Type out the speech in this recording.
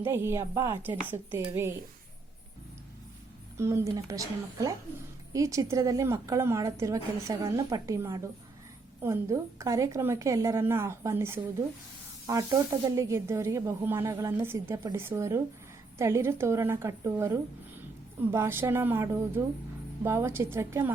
ಈ ಹಬ್ಬ ಆಚರಿಸುತ್ತೇವೆ. ಮುಂದಿನ ಪ್ರಶ್ನೆ ಮಕ್ಕಳೇ, ಈ ಚಿತ್ರದಲ್ಲಿ ಮಕ್ಕಳು ಮಾಡುತ್ತಿರುವ ಕೆಲಸಗಳನ್ನು ಪಟ್ಟಿ ಮಾಡು. 1. ಕಾರ್ಯಕ್ರಮಕ್ಕೆ ಎಲ್ಲರನ್ನು ಆಹ್ವಾನಿಸುವುದು. ಆಟೋಟದಲ್ಲಿ ಗೆದ್ದವರಿಗೆ ಬಹುಮಾನಗಳನ್ನು ಸಿದ್ಧಪಡಿಸುವರು. ತಳಿರು ತೋರಣ ಕಟ್ಟುವರು. ಭಾಷಣ ಮಾಡುವುದು. ಭಾವಚಿತ್ರಕ್ಕೆ.